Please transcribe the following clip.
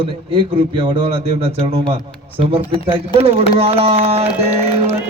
1 રૂપિયા વડવાળા દેવના ચરણોમાં સમર્પિત થાય છે. બોલો વડવાળા દેવ.